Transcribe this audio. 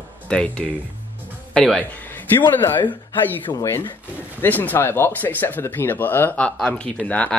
They do. Anyway, if you want to know how you can win this entire box, except for the peanut butter, I'm keeping that.